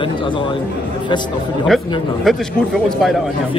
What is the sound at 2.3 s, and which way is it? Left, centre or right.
Speech, centre.